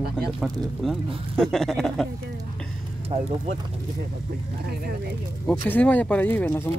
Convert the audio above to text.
De parte de fulano. O que se vaya para allí, en la sombra.